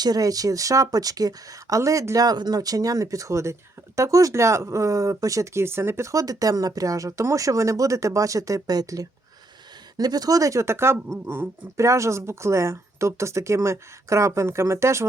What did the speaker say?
Речі, шапочки, але для навчання не підходить. Також для початківця не підходить темна пряжа, тому що ви не будете бачити петлі. Не підходить отака пряжа з букле, тобто з такими крапинками. Теж.